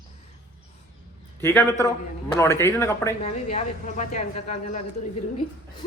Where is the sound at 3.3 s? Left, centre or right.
Centre.